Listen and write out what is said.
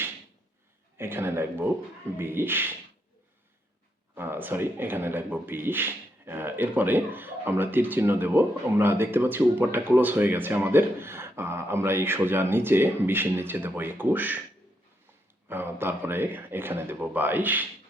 এখানে লিখব 20, সরি, এখানে লিখব 20। এরপরে আমরা তীর চিহ্ন দেব। আমরা দেখতে পাচ্ছি উপরটা ক্লোজ হয়ে গেছে আমাদের। আমরা এই সোজা নিচে 20-এর নিচে দেব 21, তারপরে এখানে দেব 22।